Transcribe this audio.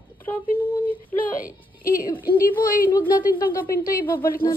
Grabe naman yun. Hala, hindi po eh, huwag natin tanggapin to. Ibabalik natin.